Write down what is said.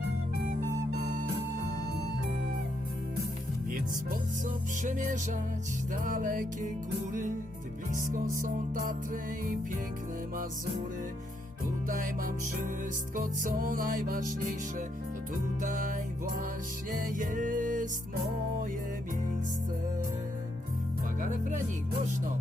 Więc po co przemierzać dalekie góry, gdy blisko są Tatry i piękne Mazury? Tutaj mam wszystko, co najważniejsze, to tutaj właśnie jest moje miejsce. Uwaga, refrenik, głośno.